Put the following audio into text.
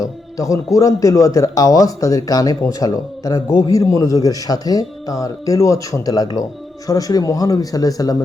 তখন কোরআন তেলাওয়াতের আওয়াজ তাদের কানে পৌঁছালো। তারা গভীর মনোযোগের সাথে তার তেলাওয়াত শুনতে লাগলো। সরাসরি মহানবী সাল্লাল্লাহু আলাইহি সাল্লামের।